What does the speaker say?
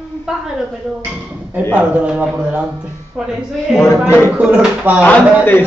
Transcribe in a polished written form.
Un pájaro, pero... El pájaro te lo lleva por delante. Por eso es. Por culo el pájaro. Antes.